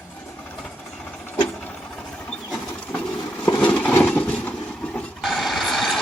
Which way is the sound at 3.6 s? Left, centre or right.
Centre.